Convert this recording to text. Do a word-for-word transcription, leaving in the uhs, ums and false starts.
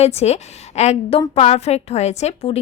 হয়েছে, একদম পারফেক্ট হয়েছে পুডিং।